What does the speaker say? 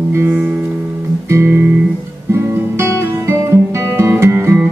(no speech)